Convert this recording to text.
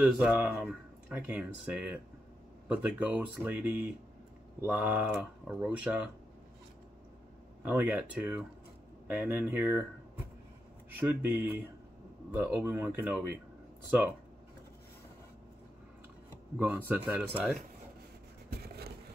Is, I can't even say it, but the Ghost Lady La Arosha. I only got two. And in here should be the Obi-Wan Kenobi. So, I'm going to set that aside.